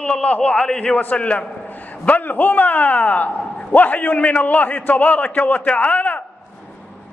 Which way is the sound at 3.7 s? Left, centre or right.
Left.